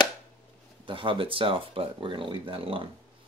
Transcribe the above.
the hub itself, but we're going to leave that alone.